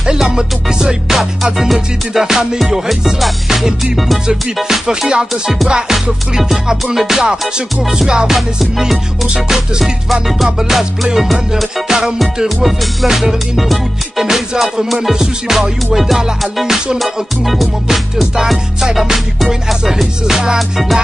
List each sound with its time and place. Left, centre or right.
0.0 s music: centre
5.3 s music: centre
5.7 s music: centre
8.4 s music: centre